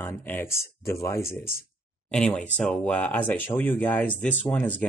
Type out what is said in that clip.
X devices. Anyway, so as I show you guys, this one is